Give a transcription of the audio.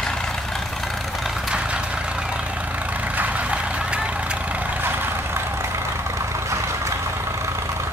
(no speech)